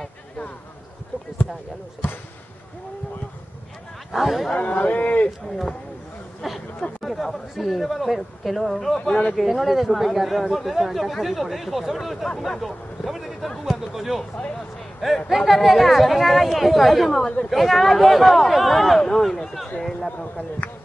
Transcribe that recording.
Tú que está, ya lo sé. Ay, Sí, pero que no le des más. Saber dónde están jugando, saber de qué están jugando, coño. Venga, Herrera, venga, Gallego. Venga, Gallego. No, y le eché la bronca.